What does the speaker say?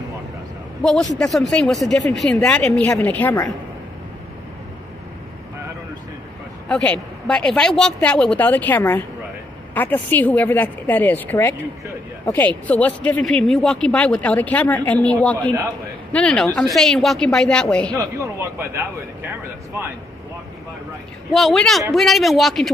Walk past that way. Well, that's what I'm saying. What's the difference between that and me having a camera? I don't understand your question. Okay, but if I walk that way without a camera, right, I can see whoever that is, correct? You could, yeah. Okay, so what's the difference between me walking by without a camera and me walking by that way? No. I'm saying walking by that way. No, if you want to walk by that way with a camera, that's fine. Walking by right here. Well, we're not even walking.